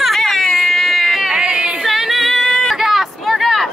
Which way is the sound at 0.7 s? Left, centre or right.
Centre.